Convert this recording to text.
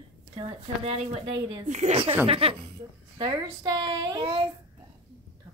Tell Daddy what day it is. Thursday. Thursday.